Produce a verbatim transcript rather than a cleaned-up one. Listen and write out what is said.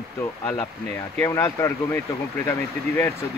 All'apnea, che è un altro argomento completamente diverso.